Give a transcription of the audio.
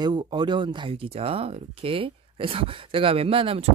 매우 어려운 다육이죠. 이렇게. 그래서 제가 웬만하면